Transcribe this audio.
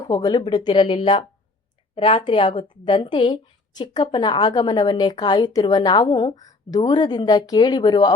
ಹೋಗಲು ಬಿಡುತ್ತಿರಲಿಲ್ಲ. ರಾತ್ರಿ ಆಗುತ್ತಿದ್ದಂತೆ ಚಿಕ್ಕಪ್ಪನ ಆಗಮನವನ್ನೇ ಕಾಯುತ್ತಿರುವ ನಾವು ದೂರದಿಂದ ಕೇಳಿಬರುವ.